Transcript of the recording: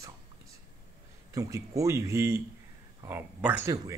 सामने से, क्योंकि कोई भी बढ़ते हुए।